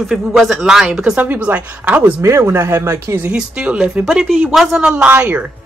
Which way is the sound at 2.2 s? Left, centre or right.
Right.